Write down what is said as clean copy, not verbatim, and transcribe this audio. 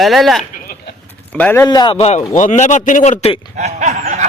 വിലല്ല, വിലല്ല. 1.10-ന് കൊടുത്ത്.